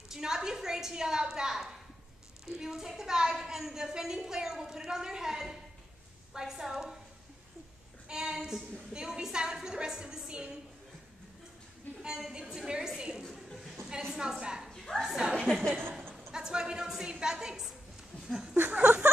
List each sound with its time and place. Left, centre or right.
0.1 s a woman's voice: centre
8.1 s a woman's voice: centre
12.0 s a woman's voice: centre
13.2 s chuckle: centre
14.4 s a woman's voice: centre
15.4 s a woman's voice: centre
16.3 s a woman's voice: centre
18.2 s a sound: centre
18.6 s speech: right